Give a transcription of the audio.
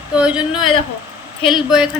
তো ওই জন্য এই দেখো ফেলবো এখানে।